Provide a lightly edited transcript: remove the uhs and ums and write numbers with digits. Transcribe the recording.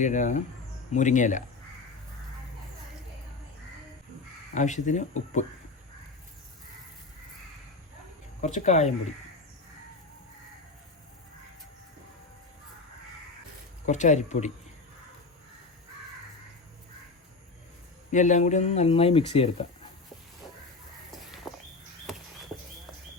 മുരിങ്ങയില, ആവശ്യത്തിന് ഉപ്പ്, കുറച്ച് കായംപൊടി, കുറച്ച് അരിപ്പൊടി. ഇനി എല്ലാം കൂടി ഒന്ന് നന്നായി മിക്സ് ചെയ്തെടുക്കാം.